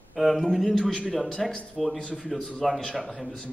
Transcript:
Nominieren tue ich später im Text, wollte nicht so viel dazu sagen, ich schreibe nachher ein bisschen.